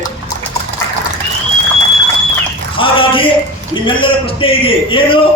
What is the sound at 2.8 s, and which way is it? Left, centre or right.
A man's voice, left.